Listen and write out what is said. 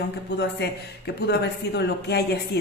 que pudo hacer, que pudo haber sido lo que haya sido.